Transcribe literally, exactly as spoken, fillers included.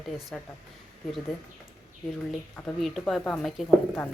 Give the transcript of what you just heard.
ടേസ്റ്റാട്ടോ പിരുത്, പിരുള്ളി. അപ്പോൾ വീട്ടിൽ പോയപ്പോൾ അമ്മയ്ക്ക് കൊണ്ട് തന്നു.